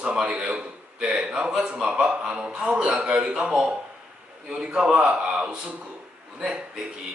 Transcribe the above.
収まりがよくって、なおかつ、タオルなんかよりかは薄くねでき。